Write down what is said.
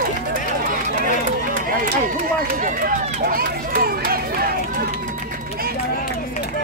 Hey, who watching that?